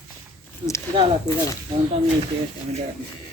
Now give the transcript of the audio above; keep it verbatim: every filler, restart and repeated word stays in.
দাঁড়া তুই দাঁড়া, আমি।